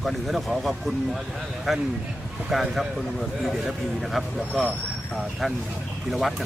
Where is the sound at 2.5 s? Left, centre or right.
Centre.